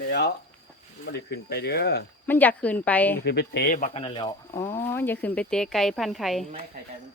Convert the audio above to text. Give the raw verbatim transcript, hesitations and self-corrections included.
แล้วไม่ได้ขึ้นไปเด้อ มันอยากขึ้นไป มันขึ้นไปเตะบักกันนั่นแหล้ว อ๋อ อยากขึ้นไปเตะไก่พันไข่ ไม่ไข่ไก่มัน